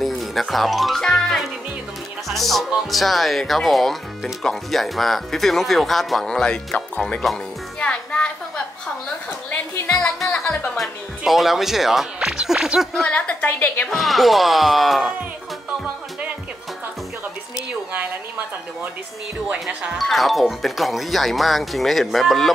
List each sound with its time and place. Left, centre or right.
0.0 s music: centre
2.9 s speech: centre
7.8 s a sound: centre
9.8 s music: centre
10.8 s speech: centre
12.9 s a woman's voice: centre
13.8 s speech: centre
20.0 s speech: centre